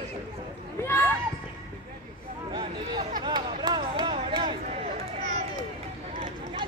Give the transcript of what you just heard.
Grande, vero, brava, brava, brava, dai!